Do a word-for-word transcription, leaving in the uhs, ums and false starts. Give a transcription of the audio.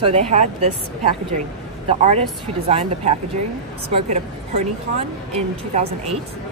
So they had this packaging. The artist who designed the packaging spoke at a PonyCon in two thousand eight.